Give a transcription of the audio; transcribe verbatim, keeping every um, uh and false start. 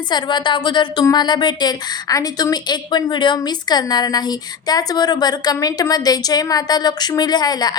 सर्वात अगोदर तुम्हाला भेटेल आणि तुम्ही एक पण व्हिडिओ मिस करणार नाही. त्याचबरोबर कमेंटमध्ये जय माता लक्ष्मी लिहायला.